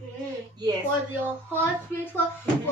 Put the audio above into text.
Yes. For the hospital.